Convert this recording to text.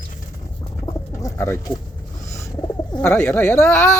Aray ko. Aray, aray, aray!